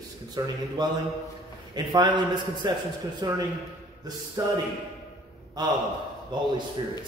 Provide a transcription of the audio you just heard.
Concerning indwelling. And finally, misconceptions concerning the study of the Holy Spirit.